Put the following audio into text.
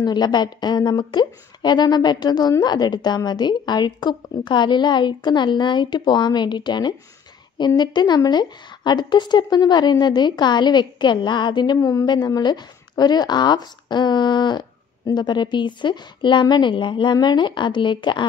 ഒന്നുമില്ല, നമുക്ക് ഏതാണോ ബെറ്റർ തോന്നുന്നത് അതെടുത്താൽ മതി. കാലിലെ അഴുക്ക് നന്നായിട്ട് പോകാൻ വേണ്ടിയിട്ടാണ്. എന്നിട്ട് നമ്മൾ അടുത്ത സ്റ്റെപ്പ് എന്ന് പറയുന്നത് കാല് വെക്കല്ല, അതിന്റെ മുമ്പേ നമ്മൾ ഒരു ഹാഫ് എന്താ പറയുക പീസ് ലെമൺ ഇല്ലേ, ലെമണ് അതിലേക്ക്.